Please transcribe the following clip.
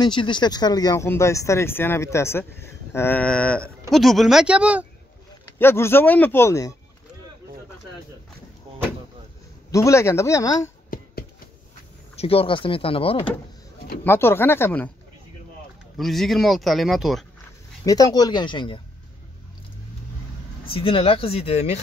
Yilda ishlab chiqarilgan Hyundai Starex yana bittasi. Bu dublmi aka bu? Ya грузовойmi полный? Dubl ekanda bu ham, ha? Chunki orqasida metani bor-ku. Motori qanaqa buni? 126 talik motor. Metan qo'yilgan o'shanga. Sidinalar qiziydi.